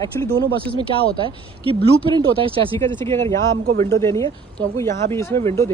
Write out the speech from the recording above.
Actually दोनों buses में क्या होता है कि ब्लूप्रिंट होता है इस चैसी का, जैसे कि अगर यहाँ हमको विंडो देनी है तो हमको यहाँ भी इसमें विंडो।